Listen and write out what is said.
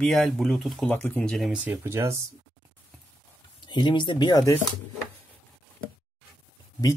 JBL Bluetooth kulaklık incelemesi yapacağız. Elimizde bir adet.